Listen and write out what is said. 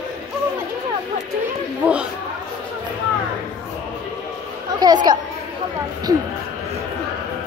Oh, yeah, what do we Whoa. Okay, let's go. Hold on.